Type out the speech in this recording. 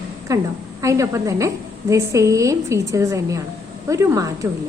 കണ്ടോ? അതിന്റെ ഒപ്പം തന്നെ the same features തന്നെയാണ്, ഒരു മാറ്റവും ഇല്ല.